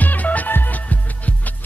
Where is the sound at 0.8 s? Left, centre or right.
Left.